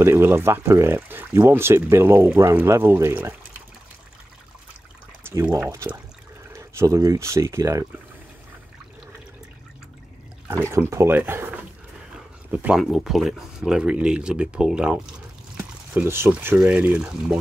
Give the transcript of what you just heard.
But it will evaporate. You want it below ground level, really, your water, so the roots seek it out, and it can pull it. The plant will pull it, whatever it needs will be pulled out from the subterranean.